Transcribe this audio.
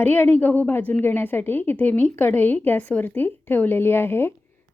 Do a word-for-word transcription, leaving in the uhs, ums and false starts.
ज्वारी आणि गहू भाजून घेण्यासाठी इथे मी कढई गॅसवरती ठेवलेली आहे.